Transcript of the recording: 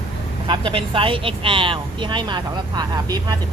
นะครับจะเป็นไซส์ XL ที่ให้มาสำหรับถ่ายปี๊บ